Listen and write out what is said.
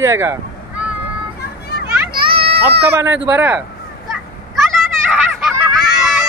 जाएगा। अब कब आना है दोबारा? कल आना है।